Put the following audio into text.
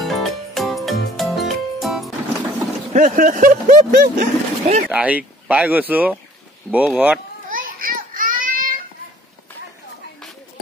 আহি পাই গৈছো বৌ ঘৰত।